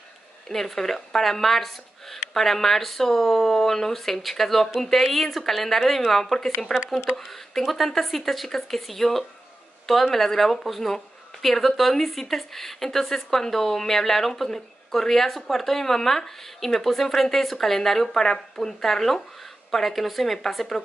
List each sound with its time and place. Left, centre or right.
0.5 s a woman's voice: centre